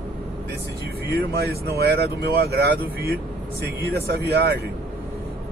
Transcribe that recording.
Decidi vir, mas não era do meu agrado vir seguir essa viagem.